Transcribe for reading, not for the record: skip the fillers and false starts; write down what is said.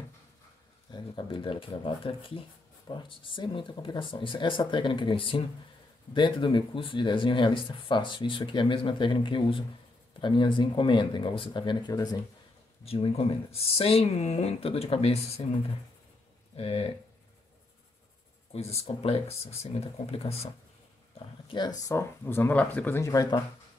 O cabelo dela aqui vai até aqui, parte, sem muita complicação. Essa técnica que eu ensino dentro do meu curso de desenho realista fácil. Isso aqui é a mesma técnica que eu uso para minhas encomendas. Igual você está vendo aqui o desenho de uma encomenda. Sem muita dor de cabeça, sem muita coisas complexas, sem muita complicação. Tá? Aqui é só usando o lápis, depois a gente vai estar